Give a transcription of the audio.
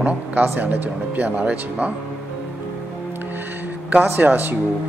နော်ကားဆရာနဲ့ကျွန်တော်လည်းပြန်လာတဲ့အချိန်မှာကားဆရာရှိကို